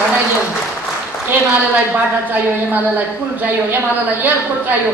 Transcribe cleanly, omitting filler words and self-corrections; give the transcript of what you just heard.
हटाइदियो। एमालेलाई बाटा चाहियो, एमालेलाई पुल चाहियो, एमालेलाई एयरपोर्ट चाहियो।